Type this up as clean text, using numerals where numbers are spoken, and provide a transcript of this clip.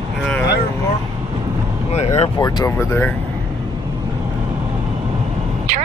Airport. The airport's over there.